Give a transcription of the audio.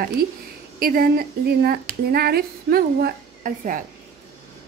إذا لنعرف ما هو الفعل.